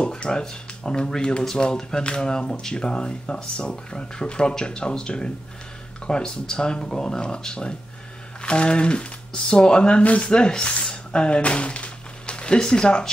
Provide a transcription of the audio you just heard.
Thread on a reel as well, depending on how much you buy. That's silk thread for a project I was doing quite some time ago now, actually. So, and then there's this. This is